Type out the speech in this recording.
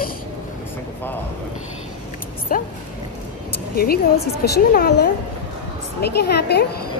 So here he goes. He's pushing the Nala. Let's make it happen.